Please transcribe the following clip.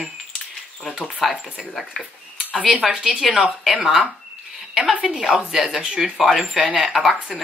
Oder Top 5, besser gesagt. Auf jeden Fall steht hier noch Emma. Emma finde ich auch sehr, sehr schön, vor allem für eine erwachsene.